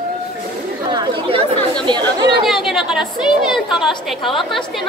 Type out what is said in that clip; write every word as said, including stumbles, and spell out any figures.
皆さんがね、油で揚げながら水分飛ばして乾かして。